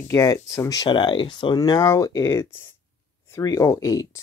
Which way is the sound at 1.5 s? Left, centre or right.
Left.